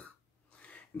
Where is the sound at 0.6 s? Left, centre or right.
Left.